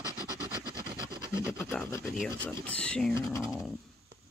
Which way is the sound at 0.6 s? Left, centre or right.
Centre.